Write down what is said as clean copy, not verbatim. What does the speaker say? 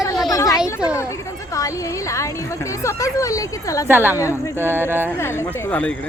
जायचं. की त्यांचा कॉल येईल आणि मग ते स्वतःच बोलले की चला. चला म्हणून तर. मस्त झालं इकडे.